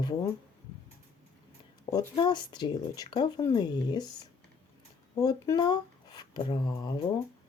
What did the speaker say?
Одна стрілочка вниз, одна вправо.